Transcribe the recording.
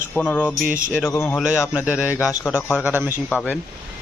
15, 20 এরকম হলেই আপনাদের এই ঘাস কাটা খড় কাটা মেশিন পাবেন।